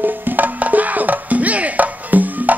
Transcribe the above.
Oh, hit it.